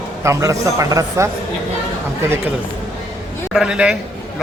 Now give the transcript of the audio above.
तांबडा रस्सा, पांढरा रस्सा, आमच्यात एकच रस्सा. आलेला आहे.